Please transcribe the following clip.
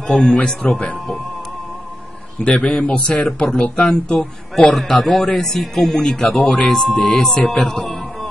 Con nuestro verbo. Debemos ser, por lo tanto, portadores y comunicadores de ese perdón.